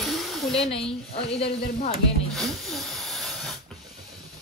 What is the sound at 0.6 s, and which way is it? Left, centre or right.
Speech, centre.